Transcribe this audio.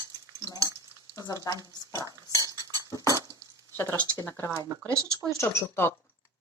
Ми з завданням справилися. Ще трошечки накриваємо кришечкою, щоб жовток.